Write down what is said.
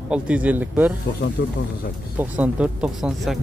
651 94 98. 94 98.